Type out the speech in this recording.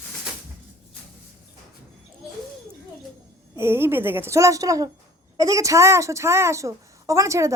এই বেঁধে গেছে, চলে আসো চলে আসো, এদিকে ছায়া আসো, ছায়া আসো, ওখানে ছেড়ে দাও।